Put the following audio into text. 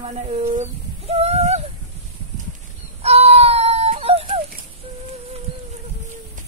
Mana, Em?